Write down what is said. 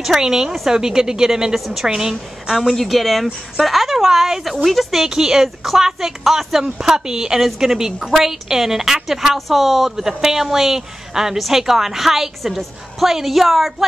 Training, so it'd be good to get him into some training when you get him. But otherwise, we just think he is classic, awesome puppy and is going to be great in an active household with a family to take on hikes and just play in the yard, play.